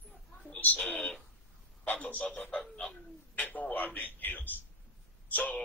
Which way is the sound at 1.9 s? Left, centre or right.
Left.